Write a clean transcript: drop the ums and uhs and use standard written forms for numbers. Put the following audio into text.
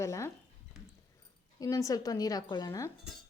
ಇನ್ನೊಂದು ಸ್ವಲ್ಪ ನೀರು ಹಾಕ್ಕೊಳ್ಳೋಣ.